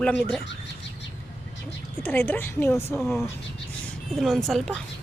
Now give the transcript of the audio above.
ಇದ್ದರೆ, ಈ ಥರ ಇದ್ದರೆ ನೀವು ಇದನ್ನೊಂದು ಸ್ವಲ್ಪ.